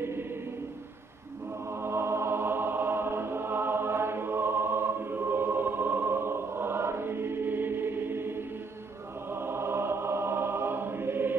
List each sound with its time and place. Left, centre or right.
0.0 s choir: right
1.7 s music: right
9.3 s choir: right